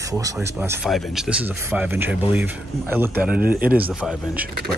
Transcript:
Four slice blast, 5-inch. This is a 5-inch, I believe. I looked at it. It is the 5-inch. But